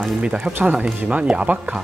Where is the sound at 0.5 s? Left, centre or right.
Right.